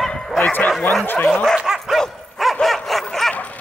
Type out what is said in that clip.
They take one chain off.